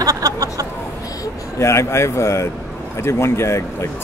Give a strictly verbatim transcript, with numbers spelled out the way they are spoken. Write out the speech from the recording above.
Yeah, I, I have. Uh, I did one gag like.